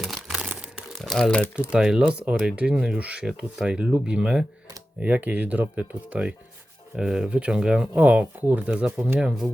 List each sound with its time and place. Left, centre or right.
0.0 s crumpling: centre
0.6 s crumpling: centre
0.9 s crumpling: centre
1.5 s speech: centre
4.9 s speech: right